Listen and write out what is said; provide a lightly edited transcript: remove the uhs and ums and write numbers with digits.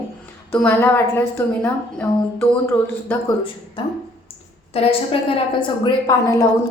तुम्हाला वाटल्यास तुम्ही ना 2 रोलसुद्धा करू शकता. तर अशा प्रकारे आपण सगळे पानं लावून.